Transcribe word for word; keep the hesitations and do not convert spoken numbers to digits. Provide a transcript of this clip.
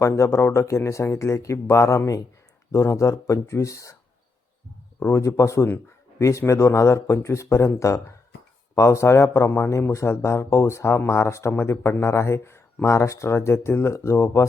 पंजाबराव डख यांनी सांगितले की बारा मे दोन हजार पंचवीस रोजीपासून वीस मे दोन हजार पंचवीसपर्यंत पावसाळ्याप्रमाणे मुसळधार पाऊस हा महाराष्ट्रामध्ये पडणार आहे. महाराष्ट्र राज्यातील जवळपास.